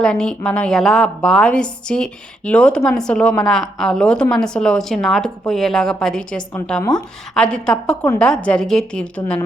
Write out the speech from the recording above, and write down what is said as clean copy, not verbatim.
మనం ఎలా భావించి లోతు మనసులో, మన లోతు మనసులో వచ్చి నాటుకుపోయేలాగా పదవి చేసుకుంటామో అది తప్పకుండా జరిగే తీరుతుందన్నమాట.